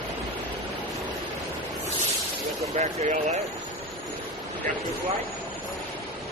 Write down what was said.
Welcome back to LA. You have a good flight?